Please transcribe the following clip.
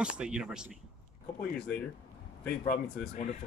State University. A couple years later, fate brought me to this wonderful